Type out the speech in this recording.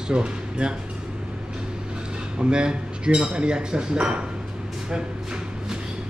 So, yeah. On there, to drain off any excess liquor. Okay.